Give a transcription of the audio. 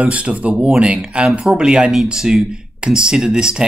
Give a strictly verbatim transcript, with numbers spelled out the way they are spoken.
Most of the warning, and probably I need to consider this text.